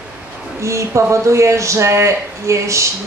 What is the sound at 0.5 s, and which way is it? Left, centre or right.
Speech, right.